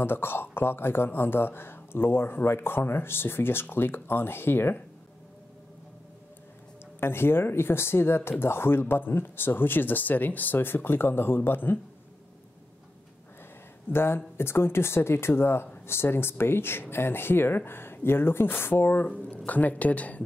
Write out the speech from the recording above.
On the clock icon on the lower right corner. So if you just click on here, and here you can see that the wheel button, so which is the setting. So if you click on the wheel button, then it's going to set you to the settings page, and here you're looking for connected